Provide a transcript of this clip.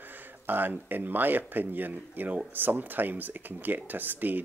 And in my opinion, you know, sometimes it can get to a stage.